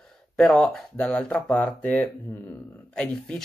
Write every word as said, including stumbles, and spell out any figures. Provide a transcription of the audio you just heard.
Però dall'altra parte mh, è difficile.